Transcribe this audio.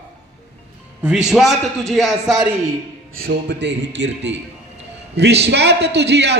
विश्वात तुझी या सारी शोभते ही कीर्ती, विश्वात तुझी या.